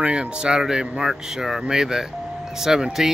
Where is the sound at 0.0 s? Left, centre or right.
Centre.